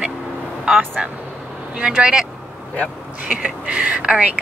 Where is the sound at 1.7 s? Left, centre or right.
Centre.